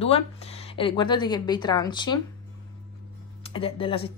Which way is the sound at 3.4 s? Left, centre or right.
Centre.